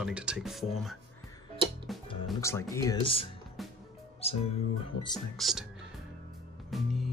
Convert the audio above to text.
Starting to take form. Looks like ears. So what's next? We need